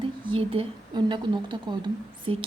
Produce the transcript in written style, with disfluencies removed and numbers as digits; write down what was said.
7, önüne nokta koydum. 8.